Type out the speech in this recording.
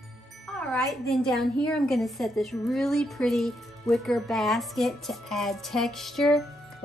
All right, then down here I'm gonna set this really pretty wicker basket to add texture.